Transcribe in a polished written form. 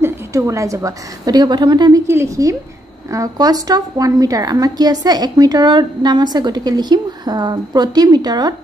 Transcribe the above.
সেইটো ওলাই যাব। গতিকে প্ৰথমতে আমি কি লিখিম? Cost of 1 metre. আমাৰ কি আছে? 1 মিটাৰৰ দাম আছে, গতিকে লিখিম প্ৰতি মিটাৰত।